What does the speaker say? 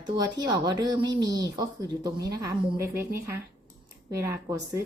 ตัวที่ออกออเดอร์ไม่มีก็คืออยู่ตรงนี้นะคะ มุมเล็กๆนี่ค่ะ เวลากดซื้อ